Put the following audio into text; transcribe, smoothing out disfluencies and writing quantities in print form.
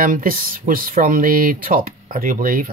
This was from the top, I do believe.